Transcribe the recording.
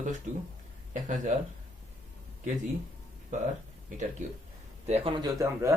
To 1000 KG per metre cube. তো এখন যেহেতু আমরা